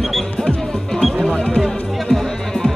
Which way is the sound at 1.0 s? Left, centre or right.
Centre.